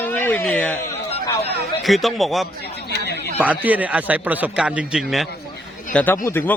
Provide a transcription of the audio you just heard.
ยเนี่ย คือต้องบอกว่า ป๋าเตี้ยเนี่ยอาศัยประสบการณ์จริงๆนะ แต่ถ้าพูดถึงว่า